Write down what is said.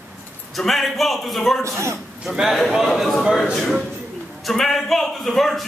Dramatic wealth is a virtue. Dramatic wealth is a virtue. Dramatic wealth is a virtue.